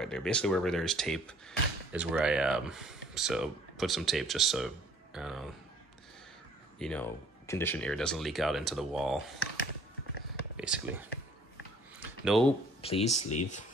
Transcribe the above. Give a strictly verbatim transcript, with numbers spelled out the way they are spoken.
Right there, basically wherever there's tape is where I um, so put some tape just so, uh, you know, conditioned air doesn't leak out into the wall, basically. No, please leave.